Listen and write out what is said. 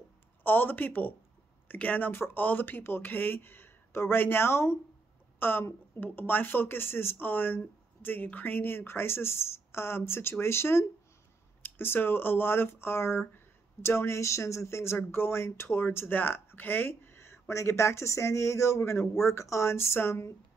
All the people. Again, I'm for all the people, okay? But right now, my focus is on the Ukrainian crisis situation. So a lot of our donations and things are going towards that, okay? When I get back to San Diego, we're going to work on some